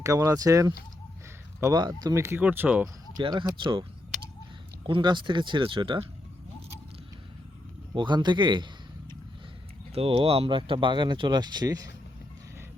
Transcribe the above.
কেমন আছেন বাবা? তুমি কি করছো? পেয়ারা খাচ্ছ? কোন গাছ থেকে ছিঁড়েছো এটা? ওখান থেকে? তো আমরা একটা বাগানে চলে আসছি।